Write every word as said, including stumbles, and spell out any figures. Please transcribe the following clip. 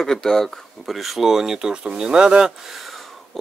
Так и так, пришло не то, что мне надо.